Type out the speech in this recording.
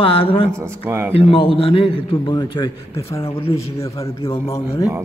Squadra, il Modane, che tu, cioè, per fare la cornice devi fare prima il Modane.